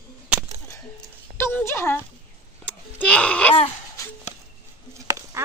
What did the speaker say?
Tongji ha. Yes.